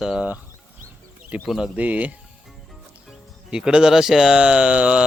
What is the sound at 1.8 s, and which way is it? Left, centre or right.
Speech, right.